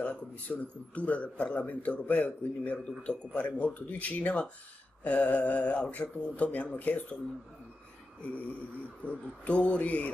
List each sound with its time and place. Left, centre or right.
0.0 s a man's voice: left
9.0 s a man's voice: left